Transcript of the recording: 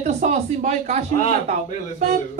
Entra só assim, e caixa e metal. Beleza, beleza.